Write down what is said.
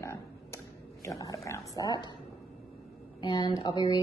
I don't know how to pronounce that. And I'll be reading.